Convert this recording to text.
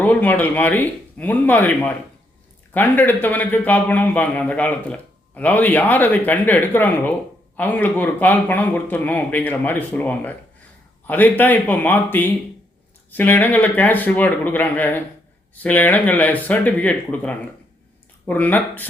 Role model மாதிரி, முன்மாதிரி மாதிரி. கண்டெடுத்தவனுக்கு காப்பணம்பாங்க அந்த காலத்தில். அதாவது யார் அதை கண்டு எடுக்கிறாங்களோ அவங்களுக்கு ஒரு கால் பணம் கொடுத்துடணும் அப்படிங்கிற மாதிரி சொல்லுவாங்க. அதைத்தான் இப்போ மாற்றி சில இடங்களில் கேஷ் ரிவார்டு கொடுக்குறாங்க, சில இடங்களில் சர்டிஃபிகேட் கொடுக்குறாங்க. ஒரு.